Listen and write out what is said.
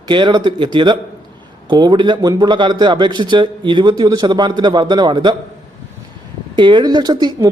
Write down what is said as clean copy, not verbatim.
കേരളത്തിൽ എത്തിയത്. കോവിഡിന് മുൻപുള്ള കാലത്തെ അപേക്ഷിച്ച് 21 ശതമാനത്തിന്റെ വർധനവാണിത്. 7 ലക്ഷത്തി